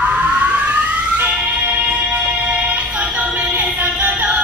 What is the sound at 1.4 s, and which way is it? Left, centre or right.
Music, right.